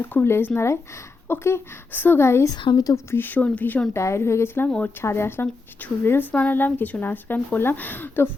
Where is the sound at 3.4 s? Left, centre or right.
Left.